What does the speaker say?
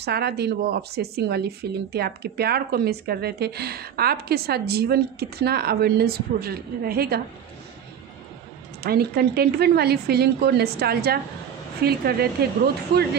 सारा दिन वो ऑब्सेसिंग वाली फीलिंग थी, आपके प्यार को मिस कर रहे थे, आपके साथ जीवन कितना अवेयरनेसफुल रहेगा, यानी कंटेंटमेंट वाली फीलिंग को नॉस्टैल्जिया फील कर रहे थे, ग्रोथफुल।